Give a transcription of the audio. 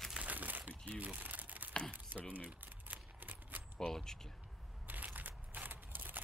Вот такие вот соленые палочки.